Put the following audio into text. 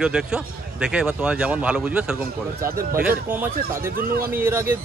দেখছো, দেখে এবার তোমার যেমন ভালো বুঝবে সেরকম করবে। যাদের বাজেট কম আছে তাদের জন্য আমি এর আগে।